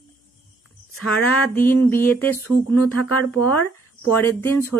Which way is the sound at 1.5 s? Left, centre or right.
Centre.